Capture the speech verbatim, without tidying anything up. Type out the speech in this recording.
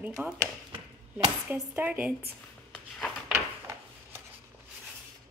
Author. Let's get started.